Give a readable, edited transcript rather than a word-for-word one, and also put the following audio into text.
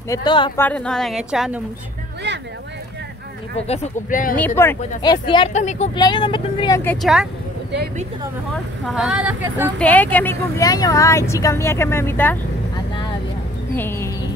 De todas partes nos andan echando mucho. ¿Y por qué su cumpleaños? Ni por... Es cierto, es mi cumpleaños, no me tendrían que echar. Usted invita lo mejor. Ajá. Usted que es mi cumpleaños, ay, chica mía, que me invita. A nadie. Sí.